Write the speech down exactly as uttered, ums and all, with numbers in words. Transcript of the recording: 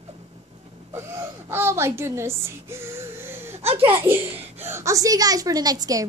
Oh my goodness. Okay. I'll see you guys for the next game.